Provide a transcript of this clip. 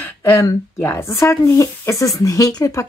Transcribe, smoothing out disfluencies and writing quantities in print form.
Ja, es ist halt ein Häkelpaket.